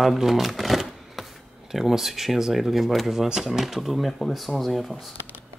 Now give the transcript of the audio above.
Mano. Tem algumas fitinhas aí do Game Boy Advance também, tudo minha coleçãozinha, nossa.